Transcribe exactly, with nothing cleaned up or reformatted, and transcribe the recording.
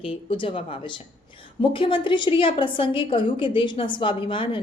ઉજવવામાં આવે છે. મુખ્યમંત્રી શ્રી આ પ્રસંગે કહ્યું કે દેશના સ્વાભિમાન.